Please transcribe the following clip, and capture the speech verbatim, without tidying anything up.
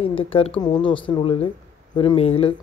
ഇന്ത്യക്കാർക്ക് മൂന്ന് ദിവസത്തിനുള്ളിൽ ഒരു മെയിൽ.